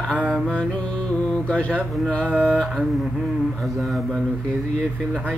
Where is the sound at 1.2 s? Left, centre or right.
Centre.